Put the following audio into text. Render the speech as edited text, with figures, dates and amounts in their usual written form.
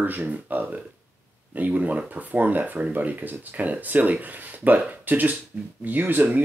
Version of it. And you wouldn't want to perform that for anybody because it's kind of silly, but to just use a